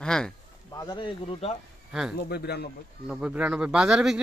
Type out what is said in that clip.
হ্যাঁ। বাজারে এই গরুটা 90-92। 90-92 বাজারে বিক্রি।